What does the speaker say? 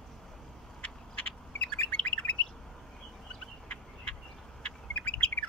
(no speech)